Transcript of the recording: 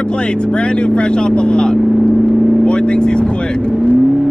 Plates, brand new, fresh off the lot. Boy thinks he's quick.